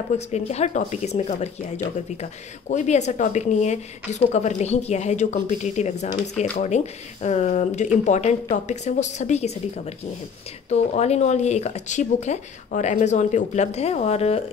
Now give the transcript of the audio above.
आपको एक्सप्लेन किया, हर टॉपिक इसमें कवर किया है ज्योग्राफी का। कोई भी ऐसा टॉपिक नहीं है जिसको कवर नहीं किया है। जो कॉम्पिटिटिव एग्जाम्स के अकॉर्डिंग जो इंपॉर्टेंट टॉपिक्स हैं वो सभी के सभी कवर किए हैं। तो all in all ये एक अच्छी बुक है और अमेज़ॉन पे उपलब्ध है और।